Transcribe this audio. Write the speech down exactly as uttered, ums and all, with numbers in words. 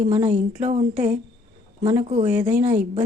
మన ఇంట్లో ఉంటే మనకు ఏదైనా ఇబ్బంది.